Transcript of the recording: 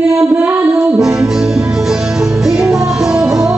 Your mandolin, fill up the